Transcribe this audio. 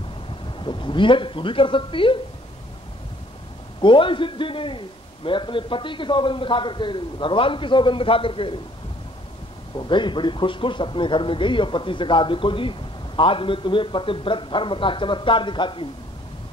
तो तू भी है तो तू भी कर सकती है। कोई सिद्धि नहीं, मैं अपने पति की सौगंध खा कर कह रही हूं, भगवान की सौगंध खा कर कह रही हूं। वो गई बड़ी खुश खुश अपने घर में गई और पति से कहा, देखो जी आज मैं तुम्हें पतिव्रत धर्म का चमत्कार दिखाती हूँ।